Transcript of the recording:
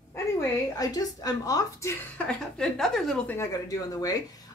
Anyway, I'm off to, I have another little thing I got to do on the way.